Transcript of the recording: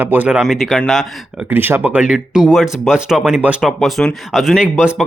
पोहोचल्यावर आम्ही तिकडनं रिक्षा पकडली towards bus stop आणि बस स्टॉपपासून अजून एक बस.